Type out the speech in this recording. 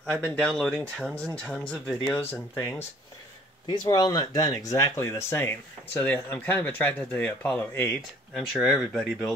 I've been downloading tons and tons of videos and things. These were all not done exactly the same. So I'm kind of attracted to the Apollo 8. I'm sure everybody built.